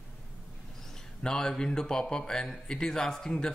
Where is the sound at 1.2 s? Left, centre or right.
Centre.